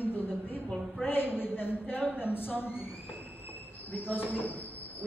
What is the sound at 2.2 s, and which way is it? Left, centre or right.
A man's voice, left.